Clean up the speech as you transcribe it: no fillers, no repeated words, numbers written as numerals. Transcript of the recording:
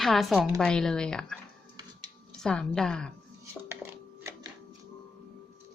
ทาสองใบเลยอะ สามดาบ